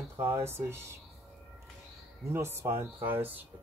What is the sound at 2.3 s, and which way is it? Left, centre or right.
Speech, right.